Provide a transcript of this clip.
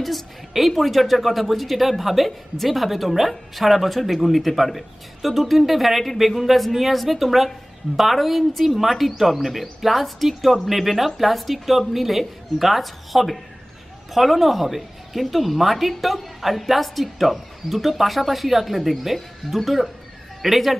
Just এই পরিচর্যার কথা বলছি, যেটা যেভাবে তোমরা সারা বছর বেগুন নিতে পারবে। তো দু তিনটে ভ্যারাইটির বেগুন গাছ নিয়ে আসবে তোমরা। 12 ইঞ্চি মাটির টব নেবে, প্লাস্টিক টব নেবে না। প্লাস্টিক টব নিলে গাছ হবে, ফলনও হবে, কিন্তু মাটির টব আর প্লাস্টিক টব দুটো পাশাপাশি রাখলে দেখবে দুটোর রেজাল্ট।